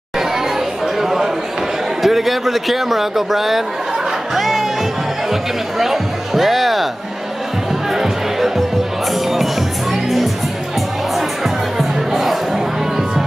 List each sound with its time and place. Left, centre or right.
0.9 s a sound: centre
4.4 s music: centre
7.9 s music: centre
12.1 s music: centre